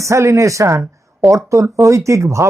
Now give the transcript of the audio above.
Desalination অর্থনৈতিকভাবে।